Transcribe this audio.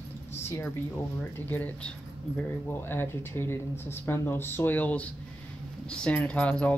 CRB over it to get it very well agitated and suspend those soils, sanitize all